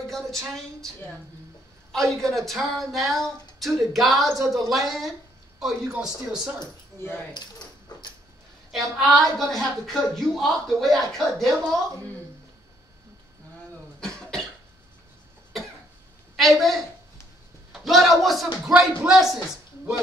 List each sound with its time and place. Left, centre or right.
0.0 s a sound: centre
0.5 s a man's voice: centre
7.3 s dog: left
9.2 s speech: centre
13.9 s cough: centre
16.3 s a woman's voice: centre